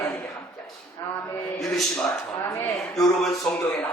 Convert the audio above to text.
하나님이 함께 하십니다. 아멘. 믿으시 바랍니다. 아멘. 여러분, 성경에.